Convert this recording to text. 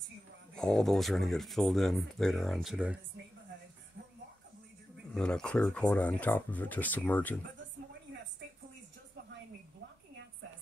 All those are going to get filled in later on today. And then a clear coat on top of it to submerge it.